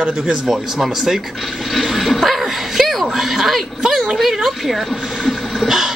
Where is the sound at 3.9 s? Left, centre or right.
Centre.